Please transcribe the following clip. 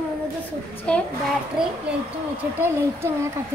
ഇത് switch, battery, ലൈറ്റും വെച്ചിട്ട് ലൈറ്റ് ഇങ്ങനെ കത്തി.